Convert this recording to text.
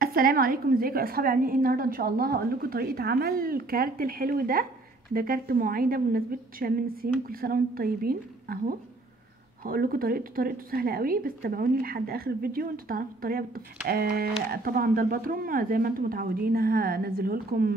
السلام عليكم، ازيكم يا أصحابي؟ عاملين إيه النهارده؟ ان شاء الله هقول لكم طريقه عمل كارت الحلو ده. ده كارت معايده بمناسبة شم النسيم، كل سنة وأنتم طيبين. اهو هقول لكم طريقته سهلة قوي، بس تابعوني لحد آخر الفيديو وانتوا تعرفوا الطريقة بالتفصيل. طبعا ده الباترون زي ما أنتم متعودين هنزله لكم.